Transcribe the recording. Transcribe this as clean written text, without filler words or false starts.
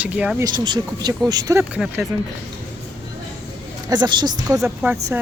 Przegięłam. Jeszcze muszę kupić jakąś torebkę na prezent. A za wszystko zapłacę.